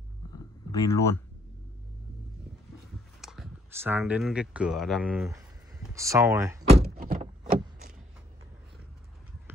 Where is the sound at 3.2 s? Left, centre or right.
Centre.